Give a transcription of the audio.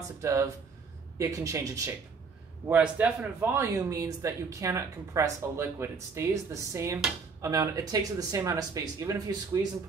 Concept of it can change its shape. Whereas definite volume means that you cannot compress a liquid. It stays the same amount, it takes up the same amount of space. Even if you squeeze and